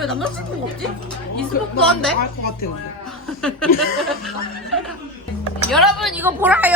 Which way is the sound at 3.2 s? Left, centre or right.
Centre.